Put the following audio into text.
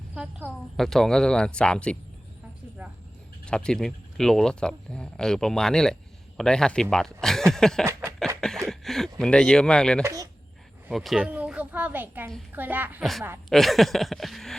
ฟักทอง ฟักทองก็ประมาณ30 30เหรอ 30นี่โลละสับเออประมาณนี้แหละพอได้50 บาท มันได้เยอะมากเลยนะ โอเค ของหนูกับพ่อแบ่งกันคนละ5 บาท เออ